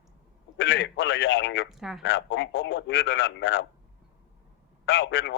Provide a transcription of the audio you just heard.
เป็นเลขคนละอย่างอยู่ ค่ะ นะครับ ผมก็ถือตัวนั้นนะครับ 9 เป็น